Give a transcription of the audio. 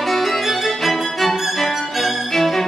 (no speech)